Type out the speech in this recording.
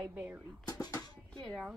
Berry. Get out.